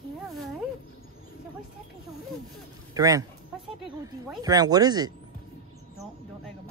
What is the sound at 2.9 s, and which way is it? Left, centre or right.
Speech, centre.